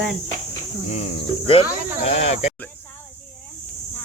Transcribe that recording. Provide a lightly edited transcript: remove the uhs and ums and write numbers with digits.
Good.